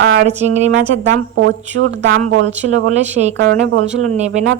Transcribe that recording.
আর চিংড়ি মাছের দাম প্রচুর দাম বলছিল বলে সেই কারণে বলছিল নেবে না।